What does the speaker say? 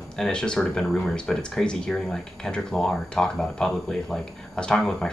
And it's just sort of been rumors, but it's crazy hearing like Kendrick Lamar talk about it publicly. Like I was talking with my